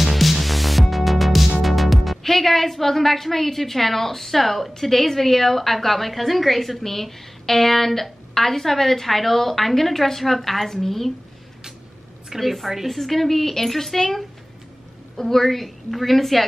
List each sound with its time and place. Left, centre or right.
0.0 s music: centre
12.4 s a woman's voice: centre